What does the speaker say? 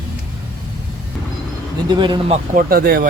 ഇതിന്റെ പേരാണ് മക്കോട്ട ദേവ.